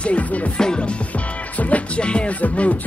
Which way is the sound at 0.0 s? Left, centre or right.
Left.